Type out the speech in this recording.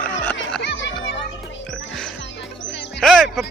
Hey.